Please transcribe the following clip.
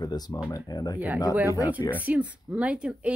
For this moment, and I could not be happier. Since 1980.